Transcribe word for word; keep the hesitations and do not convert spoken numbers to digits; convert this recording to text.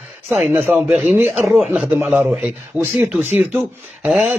Ça y est، الناس راهم باغيني نروح نخدم على روحي، و surtout surtout هاد.